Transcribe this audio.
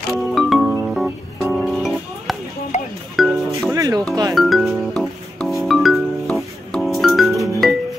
ওগুলো লোকাল।